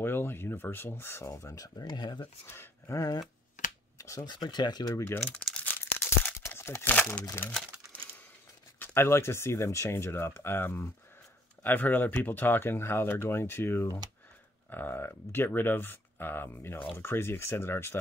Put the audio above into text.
Foil Universal Solvent. There you have it. All right. So spectacular we go. Spectacular we go. I'd like to see them change it up. I've heard other people talking how they're going to get rid of, you know, all the crazy extended art stuff.